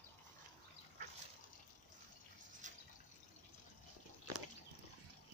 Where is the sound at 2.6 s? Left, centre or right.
Right.